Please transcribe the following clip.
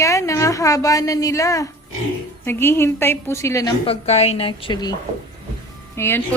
Ayan, nangahaba na nila. Naghihintay po sila ng pagkain actually. Ayan po.